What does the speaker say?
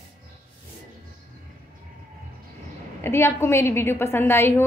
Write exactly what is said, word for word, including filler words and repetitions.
यदि आपको मेरी वीडियो पसंद आई हो।